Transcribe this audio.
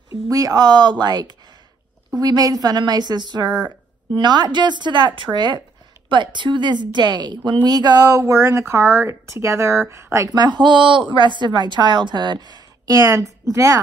We all like, we made fun of my sister, not just to that trip, but to this day. When we go, we're in the car together, like my whole rest of my childhood. And now.